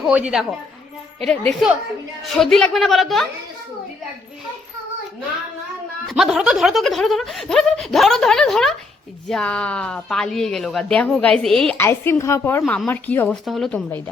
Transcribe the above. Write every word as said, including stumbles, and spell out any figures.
ওই যে দেখো, এটা দেখছো, সর্দি লাগবে না বলো তো? মা ধরো তো, ধরো তোকে, ধরো ধরো ধরো ধরো ধরো ধরো ধরো, যা পালিয়ে গেল গা। দেখো গাইস, এই আইসক্রিম খাওয়ার পর মাম্মার কি অবস্থা হলো তোমরাই দেখো।